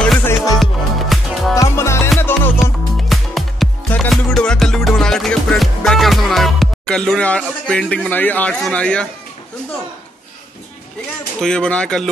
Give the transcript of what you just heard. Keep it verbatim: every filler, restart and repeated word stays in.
सही सही तो हम बना रहे हैं ना दोनों दोनों। सर कल्लू वीडियो बना, कल्लू वीडियो बनाएगा, ठीक है, बैक कैमरा से बनाएगा। कल्लू ने पेंटिंग बनाई है, आर्ट्स बनाई है, तो ये बनाया कल्लू।